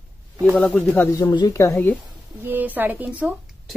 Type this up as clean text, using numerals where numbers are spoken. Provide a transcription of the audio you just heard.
ये वाला कुछ दिखा दीजिए मुझे, क्या है ये? ये 350।